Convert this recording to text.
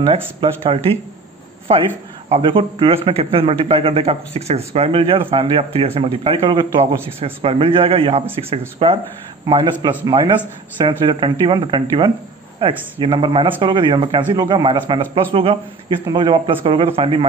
X plus 35। अब देखो 2x में कितने मल्टीप्लाई कर देगा आपको 6x square मिल जाएगा। तो फाइनली आप 3x से मल्टीप्लाई करोगे तो आपको 6x square मिल जाएगा। यहाँ पे 6x square minus plus minus 7 3 21, तो 21x। ये नंबर माइनस करोगे तो ये नंबर कैंसिल होगा, minus minus plus होगा। इस नंबर को जब आप प्लस करोगे तो फाइनली।